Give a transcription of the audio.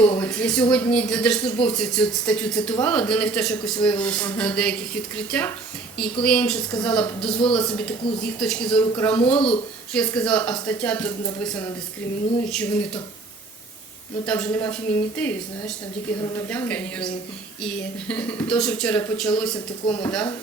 Я сьогодні для держслужбовців цю статтю цитувала, для них теж якось виявилося для деяких відкриття. І коли я їм ще сказала, дозволила собі таку з їх точки зору крамолу, що я сказала, а стаття тут написана дискримінуючи, вони так. Ну там же нема фемінітивів, знаєш, там тільки громадяни України. І то, що вчора почалося в такому, да,